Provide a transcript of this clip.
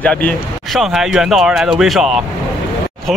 嘉宾，上海远道而来的威少啊。彭。